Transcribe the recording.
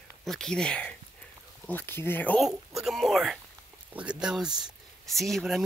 Looky there. Looky there. Oh, look at more. Look at those. See what I mean?